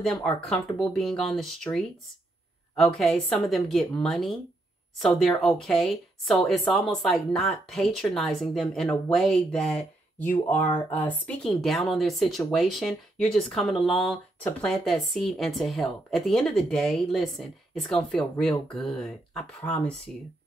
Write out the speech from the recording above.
Them are comfortable being on the streets. Okay. Some of them get money, so they're okay. So it's almost like not patronizing them in a way that you are speaking down on their situation. You're just coming along to plant that seed and to help. At the end of the day, listen, it's going to feel real good. I promise you.